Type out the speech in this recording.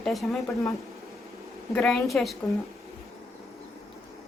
పెట్టేసాము. ఇప్పుడు మనం గ్రైండ్ చేసుకుందాం.